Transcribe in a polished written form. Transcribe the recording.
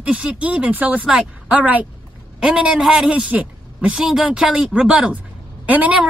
The shit even. So it's like, all right, Eminem had his shit. Machine Gun Kelly rebuttals. Eminem.